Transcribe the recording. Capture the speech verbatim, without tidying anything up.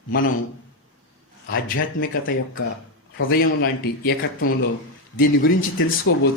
మనం ఆధ్యాత్మికత యొక్క హృదయం లాంటి ఏకత్వంలో దీని గురించి తెలుసుకోబోతున్నాం.